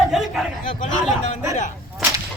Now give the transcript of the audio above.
எதுக்கு? கொண்டாடுல வந்துடா.